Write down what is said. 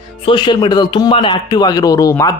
Social ಮೀಡಿಯಾದಲ್ಲಿ ತುಂಬಾನೇ active ಆಗಿರೋರು.